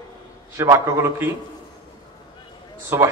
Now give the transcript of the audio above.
সে বাক্যগুলো কি?